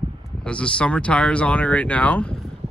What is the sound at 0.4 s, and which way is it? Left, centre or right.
Speech, centre.